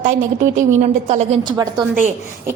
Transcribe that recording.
Negativity మీ నుండి తొలగించబడుతుంది.